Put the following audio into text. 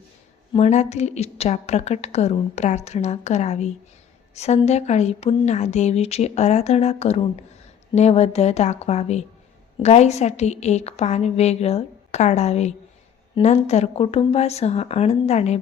मनातील इच्छा प्रकट करून प्रार्थना करावी. संध्याकाळी पुन्हा देवीची आराधना करून नैवेद्य दाखवावे. गायीसाठी एक पान वेगळं काढावे. नंतर कुटुंबासह आनंदाने.